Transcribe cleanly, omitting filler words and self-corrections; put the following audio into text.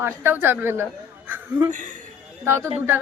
বারটাও ছাড়বে না, তাও তো 2 টাকা।